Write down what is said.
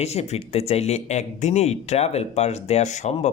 দেশে ফিরতে চাইলে একদিনেই ট্রাভেল পাস দেওয়া সম্ভব।